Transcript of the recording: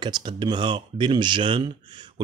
كتقدمها بالمجان.